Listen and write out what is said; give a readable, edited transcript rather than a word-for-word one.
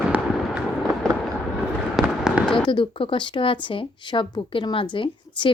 যত দুঃখ কষ্ট আছে সব বুকের মাঝে।